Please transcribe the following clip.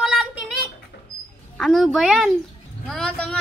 Walang tinik. Ano ba yan? Nga.